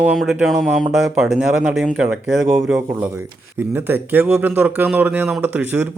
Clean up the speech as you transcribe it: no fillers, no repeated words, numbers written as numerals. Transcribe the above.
പോകാൻ വേണ്ടിയിട്ടാണ് നമ്മുടെ പടിഞ്ഞാറേ നടയും കിഴക്കേ ഗോപുരമൊക്കെ ഉള്ളത്. പിന്നെ തെക്കേ ഗോപുരം തുറക്കുക എന്ന് പറഞ്ഞാൽ നമ്മുടെ തൃശ്ശൂർ.